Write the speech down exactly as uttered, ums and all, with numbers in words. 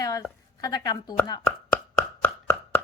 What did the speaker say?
ฆาตกรรมตูนแล้ว